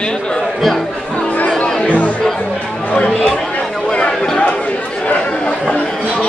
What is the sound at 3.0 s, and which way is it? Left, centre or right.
Chatter, centre.